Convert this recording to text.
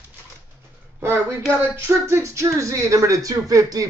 All right, we've got a Triptych jersey, number to 250.